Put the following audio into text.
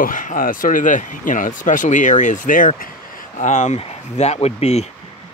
Sort of the, you know, specialty areas there. That would be